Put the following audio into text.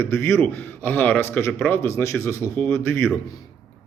Довіру. Ага, раз каже правду, значить, заслуговує довіру.